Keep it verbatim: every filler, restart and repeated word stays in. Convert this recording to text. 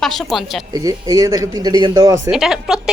পাঁচশো পঞ্চাশ। এই যে এই যে দেখেন তিনটা ডিজাইন দেওয়া আছে। এটা প্রত্যেক।